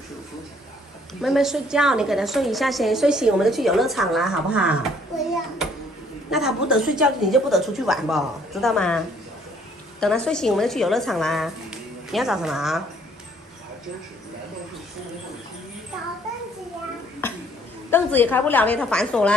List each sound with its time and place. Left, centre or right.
1.2 s a woman's voice: centre
6.3 s a woman's voice: centre
17.9 s a woman's voice: centre